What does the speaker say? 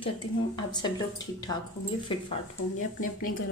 करती हूँ आप सब लोग ठीक ठाक होंगे, फिट फाट होंगे, अपने अपने घरों।